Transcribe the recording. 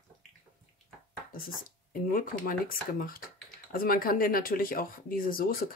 Das ist in 0,nix gemacht. Also man kann den natürlich auch, diese Soße